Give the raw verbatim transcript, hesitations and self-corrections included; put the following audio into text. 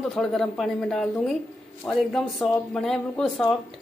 तो थोड़ा गर्म पानी में डाल दूंगी और एकदम सॉफ्ट बने, बिल्कुल सॉफ्ट।